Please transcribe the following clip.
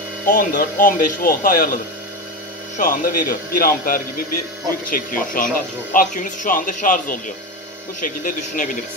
14-15 volt ayarladık. Şu anda veriyor. 1 amper gibi bir yük çekiyor şu anda. Akü şarj oluyor. Akümüz şu anda şarj oluyor. Bu şekilde düşünebiliriz.